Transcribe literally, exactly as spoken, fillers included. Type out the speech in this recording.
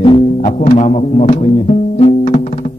A ko maa ma kuma fɔ n ye.